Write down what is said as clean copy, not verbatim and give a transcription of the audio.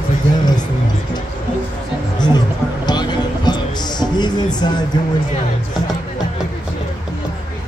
Forget us. He's inside doing drugs.